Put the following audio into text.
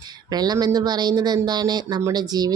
വെള്ളം എന്ന് പറയുന്നത് എന്താണ്? നമ്മുടെ ജീവിത.